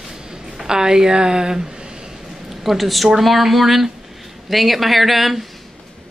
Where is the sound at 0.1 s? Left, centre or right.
Centre.